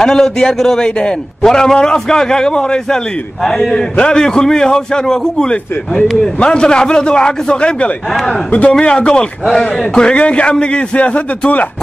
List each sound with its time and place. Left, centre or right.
0.0 s a man's voice: centre
8.7 s a man's voice: centre